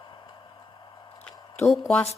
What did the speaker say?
Tu cu asta.